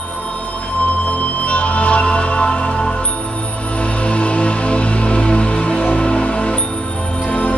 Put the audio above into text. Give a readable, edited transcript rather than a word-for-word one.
(no speech)